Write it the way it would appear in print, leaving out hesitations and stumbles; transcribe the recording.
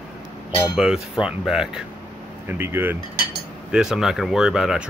on both front and back and be good. This I'm not going to worry about. I